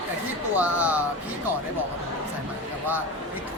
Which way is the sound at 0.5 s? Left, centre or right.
Centre.